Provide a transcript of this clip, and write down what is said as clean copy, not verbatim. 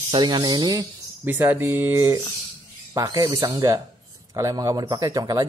Saringannya ini bisa dipakai, bisa enggak. Kalau emang nggak mau dipakai, congkel aja.